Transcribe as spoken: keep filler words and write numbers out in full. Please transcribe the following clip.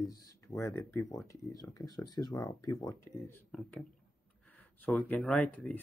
To where the pivot is. Okay, so this is where our pivot is. Okay, so we can write this.